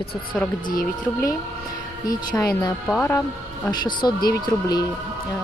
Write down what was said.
549 рублей. И чайная пара 609 рублей.